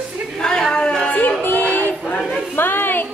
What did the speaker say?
Cindy! Mike!